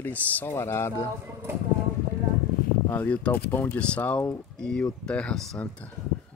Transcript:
Ensolarada. Ali o tal Pão de Sal e o Terra Santa.